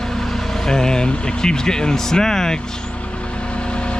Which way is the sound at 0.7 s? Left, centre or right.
Centre.